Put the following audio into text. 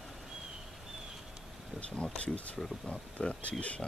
There's my tooth right about that T-shot.